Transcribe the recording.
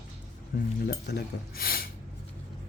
Wala talaga.